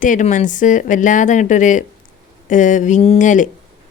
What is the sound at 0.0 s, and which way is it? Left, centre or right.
Speech, left.